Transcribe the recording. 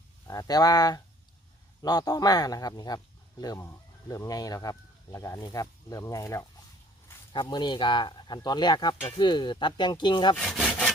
แต่ว่า นอต่อมานะครับนี่ครับเริ่มใหญ่แล้วครับ แล้วก็อันนี้ครับเริ่มใหญ่แล้ว ครับมื้อนี้ก็ขั้นตอนแรกครับก็คือตัดแต่งกิ่งครับ